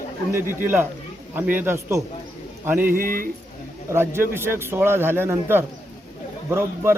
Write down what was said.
पुण्यतिथीला आम्ही येत असतो आणि ही राज्याभिषेक सोहळा झाल्यानंतर बरोबर.